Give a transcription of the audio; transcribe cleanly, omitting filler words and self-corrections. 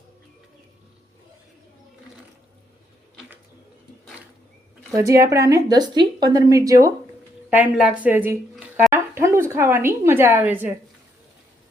તો હજી આપણે આને 10થી 15 મિનિટ જેવો ટાઈમ લાગશે હજી. ઠંડુ જ ખાવાની મજા આવે છે.